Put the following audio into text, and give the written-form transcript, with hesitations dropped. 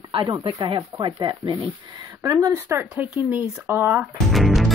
I don't think I have quite that many. But I'm going to start taking these off.